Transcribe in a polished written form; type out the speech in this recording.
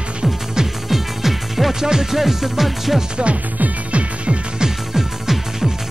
Watch out to Jason Manchester.